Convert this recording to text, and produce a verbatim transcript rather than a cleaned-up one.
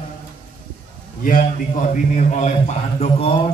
Yang dikoordinir oleh Pak Handoko.